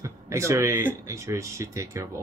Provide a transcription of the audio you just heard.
Actually, she take care of.